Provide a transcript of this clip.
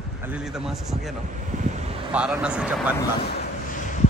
Ang liliit ang mga sasakyan, no? Parang nasa Japan lang.